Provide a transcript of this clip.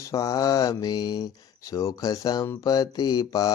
સ્વામી, સુખ સંપત્તિ.